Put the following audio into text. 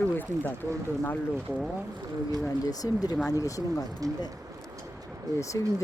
있습니다. 돌도 날르고 여기가 이제 스님들이 많이 계시는 것 같은데, 예, 스님들.